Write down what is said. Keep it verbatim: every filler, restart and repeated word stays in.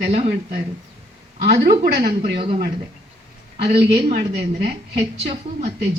ಎಲ್ಲ ಮಾಡ್ತಾ ಇರುತ್ತೆ. ಆದರೂ ಕೂಡ ನಾನು ಪ್ರಯೋಗ ಮಾಡಿದೆ. ಅದರಲ್ಲಿ ಏನು ಮಾಡಿದೆ ಅಂದರೆ, ಹೆಚ್ ಎಫ್ ಮತ್ತು.